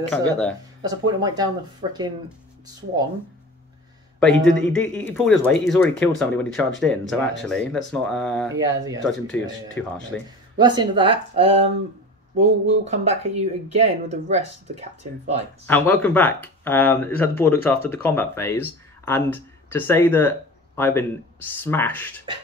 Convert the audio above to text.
Can't get there. That's a point of Mike down the frickin' Swan. But he pulled his weight. He's already killed somebody when he charged in. So actually, let's not judge him too harshly. Well, that's the end of that. We'll come back at you again with the rest of the captain fights. And welcome back. Is that the board looks after the combat phase. And to say that I've been smashed.